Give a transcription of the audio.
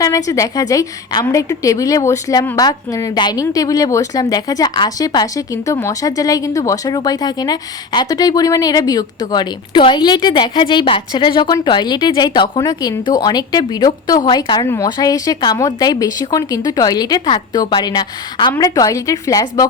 আনাচে দেখা যায় আমরা একটু টেবিলে বসলাম বা ডাইনিং টেবিলে বসলাম, দেখা যায় আশেপাশে কিন্তু মশার জ্বালায় কিন্তু বসার উপায় থাকে না, এতটাই পরিমাণে এরা বিরক্ত করে। টয়লেটে দেখা যায় বাচ্চারা যখন টয়লেটে যায় তখনও কিন্তু অনেকটা বিরক্ত হয়, কারণ মশা এসে কামড় দেয়, বেশিক্ষণ কিন্তু টয়লেটে থাকতেও পারে না। আমরা টয়লেটের ফ্ল্যাশ বক্স।